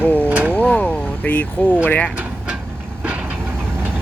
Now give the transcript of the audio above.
โห ตีคู่เลยฮะ